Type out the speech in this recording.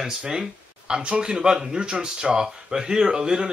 Thing. I'm talking about the neutron star, but here a little